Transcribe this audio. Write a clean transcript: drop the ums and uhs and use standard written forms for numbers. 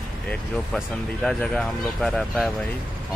एक जो पसंदीदा जगह हम लोग का रहता है वही।